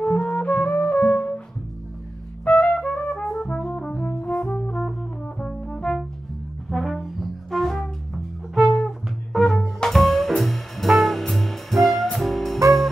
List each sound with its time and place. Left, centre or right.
0.0 s music: centre
2.4 s brass instrument: centre